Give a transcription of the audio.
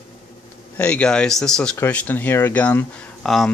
Hey guys, this is Christian here again.